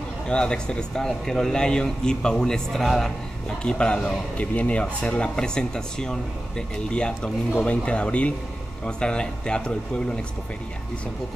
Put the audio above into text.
Hola, Dexter Star, Arquero Lion y Paul Estrada aquí para lo que viene a ser la presentación del día domingo 20 de abril. Vamos a estar en el Teatro del Pueblo en la Expoferia. Listo.